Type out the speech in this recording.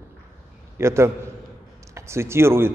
Это цитирует.